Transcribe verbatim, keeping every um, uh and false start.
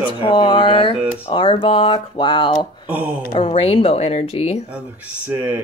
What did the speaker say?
So Tar, Arbok, wow. Oh. A rainbow energy. That looks sick.